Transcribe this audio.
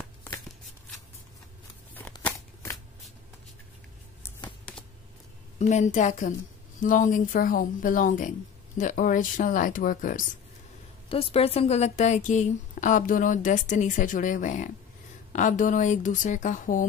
Mintaka, longing for home, belonging, the original light workers. तो उस person को लगता है कि आप दोनों डेस्टिनी से जुड़े हुए हैं, आप दोनों एक दूसरे का होम।